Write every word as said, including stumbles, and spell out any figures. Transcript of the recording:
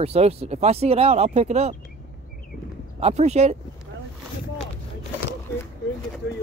So if I see it out, I'll pick it up. I appreciate it.